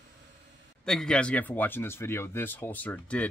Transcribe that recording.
Thank you guys again for watching this video. This holster did